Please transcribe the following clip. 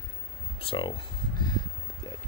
So.